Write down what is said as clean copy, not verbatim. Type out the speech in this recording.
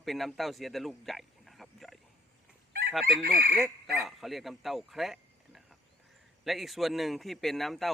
เป็นน้ำเต้าเสียแต่ลูกใหญ่นะครับใหญ่ ถ้าเป็นลูกเล็กก็เขาเรียกน้ำเต้าแคระนะครับ และอีกส่วนหนึ่งที่เป็นน้ำเต้า